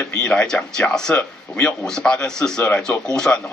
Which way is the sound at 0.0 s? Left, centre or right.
Centre.